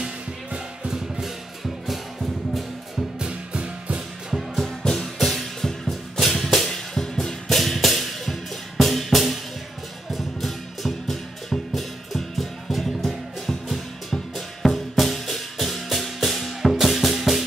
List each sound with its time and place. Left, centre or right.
0.9 s music: centre
3.2 s music: right
4.6 s music: centre
5.9 s music: centre